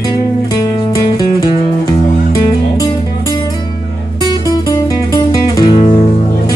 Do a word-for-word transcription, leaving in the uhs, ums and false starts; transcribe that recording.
Difícil.